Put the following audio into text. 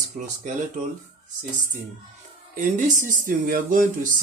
Musculoskeletal system. In this system, we are going to